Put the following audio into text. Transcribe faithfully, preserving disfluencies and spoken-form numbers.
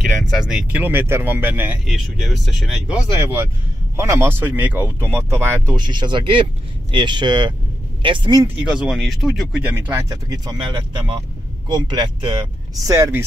kilencszáznégy kilométer van benne, és ugye összesen egy gazdája volt, hanem az, hogy még automata váltós is ez a gép, és ezt mind igazolni is tudjuk, ugye, mint látjátok, itt van mellettem a komplett szerviz.